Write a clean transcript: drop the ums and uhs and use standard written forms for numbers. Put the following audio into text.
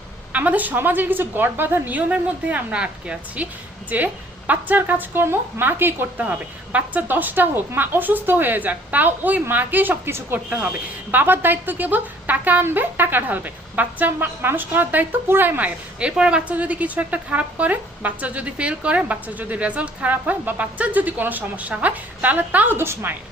আমাদের সমাজের কিছু গড়বাঁধা নিয়মের মধ্যে আমরা আটকে আছি যে বাচ্চার কাজকর্ম মাকেই করতে হবে। বাচ্চা 10টা হোক, মা অসুস্থ হয়ে যাক, তাও ওই মাকেই সব কিছু করতে হবে। বাবার দায়িত্ব কেবল টাকা আনবে, টাকা ঢালবে। বাচ্চা মানুষ করার দায়িত্ব পুরাই মায়ের। এরপরে বাচ্চা যদি কিছু একটা খারাপ করে, বাচ্চা যদি ফেল করে, বাচ্চা যদি রেজাল্ট খারাপ হয় বা বাচ্চার যদি কোনো সমস্যা হয়, তাহলে তাও দোষ মায়ের।